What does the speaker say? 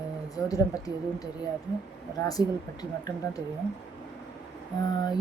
ஜோதிடம் பற்றி எதுவும் தெரியாது. ராசிகள் பற்றி மட்டும்தான் தெரியும்.